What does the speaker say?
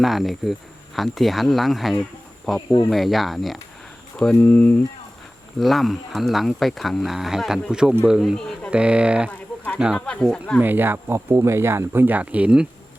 หน้านี่คือหันที่หันหลังให้พ่อปู่แม่ย่าเนี่ยเพิ่น ล่ำหันหลังไปข้างหน้าให้ท่านผู้ชมเบิงแต่ นะผู้แม่ย่าพ่อปู่แม่ย่าเพิ่นอยากเห็น